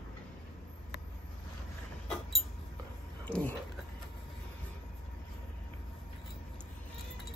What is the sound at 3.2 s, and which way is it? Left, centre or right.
Speech, centre.